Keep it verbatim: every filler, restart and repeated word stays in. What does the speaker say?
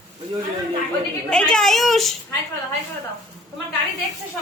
এই যে আয়ুষ। হাই করে দাও, হাই করে দাও। তোমার গাড়ি দেখছে।